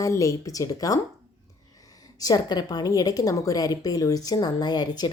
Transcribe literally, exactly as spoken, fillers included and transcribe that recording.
ലയിപ്പിച്ചെടുക്കാം. ശർക്കര പാനി ഇടയ്ക്ക് നമുക്കൊരു അരിപ്പയിലൊഴിച്ച് നന്നായി അരിച്ചെടുക്കാം.